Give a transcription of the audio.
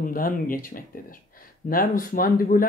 Geçmektedir. Nervus mandibularis.